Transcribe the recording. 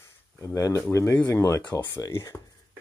And then removing my coffee.